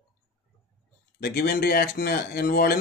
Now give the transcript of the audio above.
The given reaction involved in